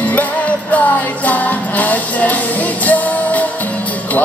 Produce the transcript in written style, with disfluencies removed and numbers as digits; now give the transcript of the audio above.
แม้ปลายทางอาจจะไม่เจอ